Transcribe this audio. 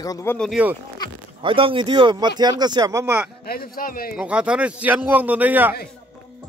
Khang tu bam tuang ni o. Hei dang i ti o, mathian kasiam mama. Nung kha thang ni sian guang tuang ni ya.